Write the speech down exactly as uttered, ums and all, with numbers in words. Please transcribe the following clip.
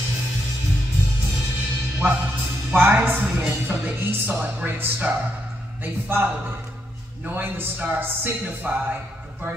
Wise men from the east saw a great star. They followed it, knowing the star signified the birth.